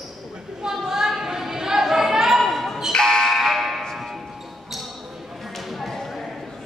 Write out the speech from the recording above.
Come on, Black.